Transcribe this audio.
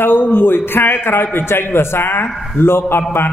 ទៅមួយខែក្រោយពីចេញវស្សា លោកអត់បាន។